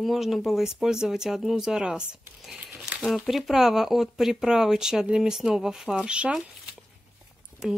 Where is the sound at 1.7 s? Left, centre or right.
Centre.